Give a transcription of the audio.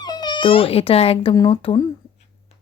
তো এটা একদম নতুন।